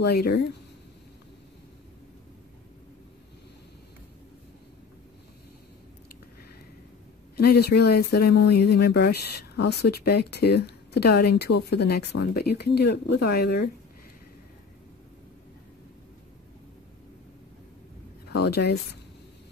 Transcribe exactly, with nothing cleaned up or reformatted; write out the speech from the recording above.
Lighter. And I just realized that I'm only using my brush. I'll switch back to the dotting tool for the next one, but you can do it with either. I apologize.